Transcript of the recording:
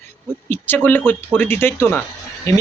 ইচ্ছা করলে করে দিতেই তো না।